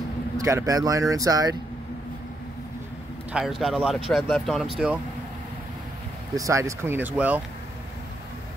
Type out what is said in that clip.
It's got a bed liner inside. Tire's got a lot of tread left on them still. This side is clean as well.